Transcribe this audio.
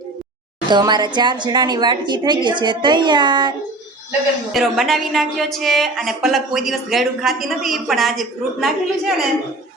તો અમારા ચાર જણાની વાટકી થઈ ગઈ છે તૈયાર. ફેરો બનાવી નાખ્યો છે અને પલક કોઈ દિવસ ગળ્યું ખાતી નથી, પણ આજે ફ્રૂટ નાખેલું છે ને.